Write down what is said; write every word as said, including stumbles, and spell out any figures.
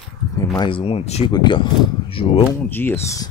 Tem mais um antigo aqui, ó. João Dias.